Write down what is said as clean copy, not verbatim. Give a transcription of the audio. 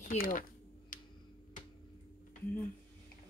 Cute.